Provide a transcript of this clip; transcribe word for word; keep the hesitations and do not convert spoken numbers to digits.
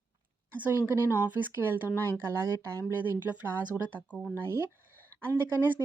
So ఇంకా నేను ఆఫీస్కి వెళ్తున్నా, ఇంకా అలాగే టైం లేదు, ఇంట్లో ఫ్లవర్స్ కూడా తక్కువ ఉన్నాయి. అందుకనేసి.